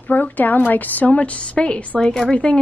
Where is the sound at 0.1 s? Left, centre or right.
Left.